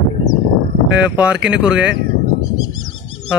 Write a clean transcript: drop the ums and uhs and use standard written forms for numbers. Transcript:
പാർക്കിന് കുറുകെ.